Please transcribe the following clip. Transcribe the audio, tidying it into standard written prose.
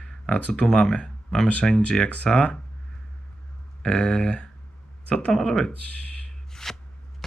A co tu mamy? Mamy Shiny GX-a. Co to może być?